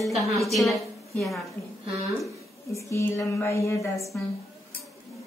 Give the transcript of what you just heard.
कहाँ पे? यहाँ पे। हाँ। इसकी लंबाई है 10 मैम।